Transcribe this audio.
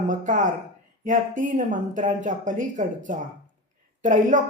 मकार या तीन मंत्रांच्या पलीकडचा त्रैलोक्य.